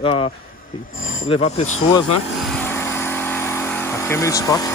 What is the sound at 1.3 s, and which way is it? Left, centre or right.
Speech, left.